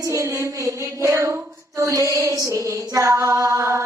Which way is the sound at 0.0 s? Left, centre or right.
Right.